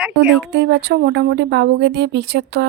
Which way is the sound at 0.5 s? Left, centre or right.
Right.